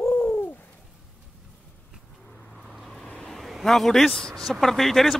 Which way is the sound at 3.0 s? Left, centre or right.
Centre.